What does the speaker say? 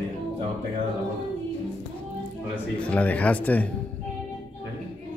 Estaba pegada la bola. Ahora sí. Se la dejaste. ¿Eh?